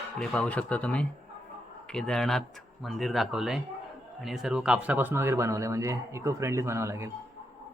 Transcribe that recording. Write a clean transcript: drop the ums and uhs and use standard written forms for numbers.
इकडे पाहू शकता तुम्ही, केदारनाथ मंदिर दाखवलं आहे आणि हे सर्व कापसापासून वगैरे बनवलं आहे, म्हणजे इको फ्रेंडलीच म्हणावं लागेल.